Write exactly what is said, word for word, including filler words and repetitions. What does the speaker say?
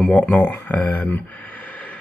and whatnot. Um,